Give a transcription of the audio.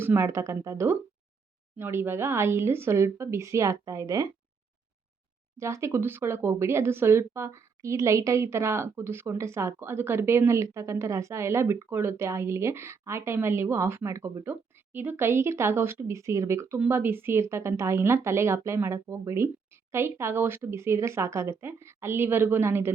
ಮಾಡ್ತಕ್ಕಂಥದ್ದು. ನೋಡಿ, ಇವಾಗ ಆಯಿಲು ಸ್ವಲ್ಪ ಬಿಸಿ ಆಗ್ತಾಯಿದೆ. ಜಾಸ್ತಿ ಕುದಿಸ್ಕೊಳ್ಳೋಕೆ ಹೋಗ್ಬೇಡಿ, ಅದು ಸ್ವಲ್ಪ ಈ ಲೈಟಾಗಿ ಈ ಥರ ಕುದಿಸ್ಕೊಂಡ್ರೆ ಸಾಕು. ಅದು ಕರಿಬೇವಿನಲ್ಲಿರ್ತಕ್ಕಂಥ ರಸ ಎಲ್ಲ ಬಿಟ್ಕೊಳ್ಳುತ್ತೆ ಆಯಿಲ್ಗೆ. ಆ ಟೈಮಲ್ಲಿ ನೀವು ಆಫ್ ಮಾಡ್ಕೊಬಿಟ್ಟು ಇದು ಕೈಗೆ ತಾಗೋವಷ್ಟು ಬಿಸಿ ಇರಬೇಕು. ತುಂಬ ಬಿಸಿ ಇರ್ತಕ್ಕಂಥ ಆಯಿಲ್ನ ತಲೆಗೆ ಅಪ್ಲೈ ಮಾಡೋಕ್ಕೆ ಹೋಗಬೇಡಿ. ಕೈಗೆ ತಾಗೋವಷ್ಟು ಬಿಸಿ ಇದ್ದರೆ ಸಾಕಾಗುತ್ತೆ. ಅಲ್ಲಿವರೆಗೂ ನಾನು ಇದನ್ನು.